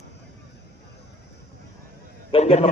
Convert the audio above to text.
Ganjarla.